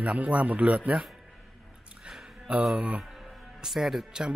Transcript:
Ngắm qua một lượt nhé. Xe được trang bị.